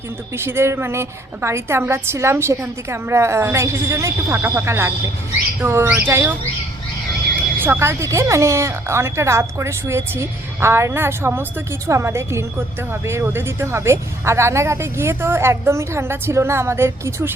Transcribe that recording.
কিন্তু পিসিদের মানে বাড়িতে আমরা ছিলাম, সেখান থেকে আমরা এসেছি জন্য একটু ফাঁকা ফাঁকা লাগবে। তো যাই হোক, সকাল থেকে মানে অনেকটা রাত করে শুয়েছি। আর না সমস্ত কিছু আমাদের ক্লিন করতে হবে, রোদে দিতে হবে। আর রানাঘাটে গিয়ে তো একদমই ঠান্ডা ছিল না, আমাদের কিছু।